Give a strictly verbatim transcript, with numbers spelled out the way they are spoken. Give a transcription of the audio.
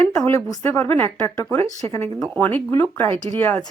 তাহলে বুঝতে পারবেন একটা একটা করে সেখানে কিন্তু অনেকগুলো ক্রাইটেরিয়া আছে।